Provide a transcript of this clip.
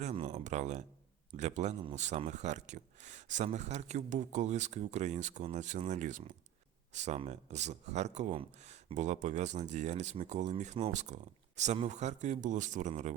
Недаремно обрали для пленуму саме Харків. Саме Харків був колискою українського націоналізму. Саме з Харковом була пов'язана діяльність Миколи Міхновського. Саме в Харкові було створено